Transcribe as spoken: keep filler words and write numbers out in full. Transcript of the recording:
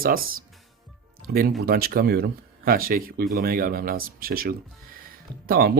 Esas benim buradan çıkamıyorum. Ha şey, uygulamaya gelmem lazım. Şaşırdım. Tamam.